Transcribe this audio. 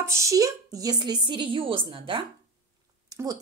Вообще, если серьезно, да, вот.